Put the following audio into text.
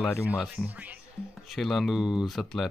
Salário máximo. Deixa eu ir lá nos atletas.